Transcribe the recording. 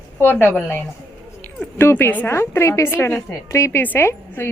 499. Two Pisa, three piece? Three పీసే. So.